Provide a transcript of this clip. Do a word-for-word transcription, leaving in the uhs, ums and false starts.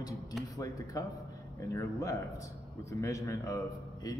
To deflate the cuff, and you're left with the measurement of eighty.